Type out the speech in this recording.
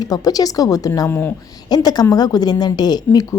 పప్పు చేసుకోబోతున్నాము. ఎంత కమ్మగా కుదిరిందంటే మీకు.